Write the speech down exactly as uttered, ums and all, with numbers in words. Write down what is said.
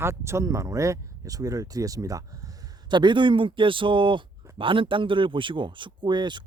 사천만 원에 소개를 드리겠습니다. 자, 매도인분께서 많은 땅들을 보시고 숙고에